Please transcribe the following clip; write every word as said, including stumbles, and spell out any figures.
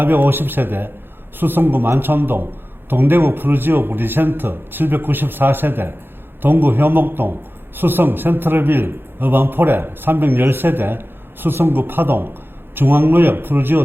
사백오십 세대, 수성구 만촌동 동대구 푸르지오 브리센트 칠백구십사 세대, 동구 효목동 수성 센트럴빌 어반포레 삼백십 세대, 수성구 파동 중앙로역 푸르지오.